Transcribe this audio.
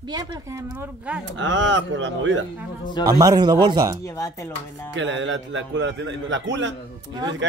Bien, pero es que se me va a hurgar. Ah, por la movida. Amarren una bolsa. Sí, llévatelo, ¿verdad? Que le dé la cula a la tienda. La cula. Y no se cae.